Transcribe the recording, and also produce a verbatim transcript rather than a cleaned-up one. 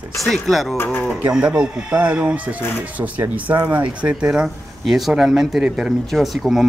Sí, claro. Porque andaba ocupado, se socializaba, etcétera, y eso realmente le permitió, así como